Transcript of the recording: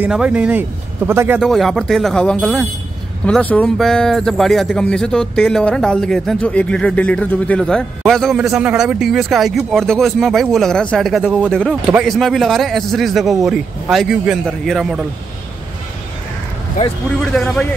ना भाई, नहीं नहीं तो पता क्या, देखो यहाँ पर तेल रखा हुआ अंकल ने, तो मतलब शोरूम पे जब गाड़ी आती है कंपनी से तो तेल वगैरह डाल के देते हैं, जो 1 लीटर 1.5 लीटर जो भी तेल होता है। तो देखो मेरे सामने खड़ा है TVS का iQube, और देखो इसमें भाई वो लग रहा है साइड का, देखो वो देख रहे हो, तो भाई इसमें भी लगा रहे हैं एसेसरीज, देखो वो रही iQube के अंदर, ये रहा मॉडल। गाइस पूरी वीडियो देखना भाई, ये।